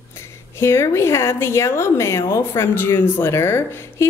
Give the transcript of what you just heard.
Here we have the yellow male from June's litter. He